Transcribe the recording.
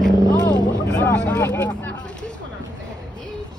Oh, I'm sorry. This one on.